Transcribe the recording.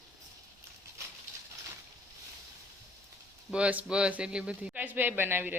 બસ બસ, એટલી બધી. આકાશભાઈ બનાવી.